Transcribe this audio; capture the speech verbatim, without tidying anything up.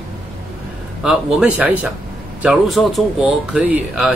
啊，我们想一想，假如说中国可以啊。